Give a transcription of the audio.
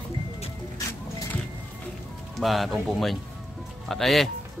បាទអ៊ំពូមីងអត់អីទេ។